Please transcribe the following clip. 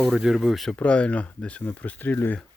Вроді робив все правильно, десь воно прострілює.